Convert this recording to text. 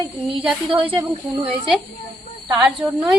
নির্যাতিত হয়েছে এবং খুন হয়েছে, তার জন্যই।